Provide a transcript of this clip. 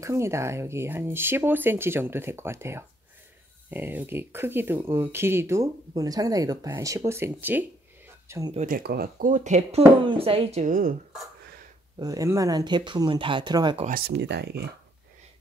큽니다. 여기 한 15cm 정도 될 것 같아요. 예, 여기 크기도 길이도 이거는 상당히 높아요. 한 15cm 정도 될 것 같고, 대품 사이즈 웬만한 대품은 다 들어갈 것 같습니다. 이게.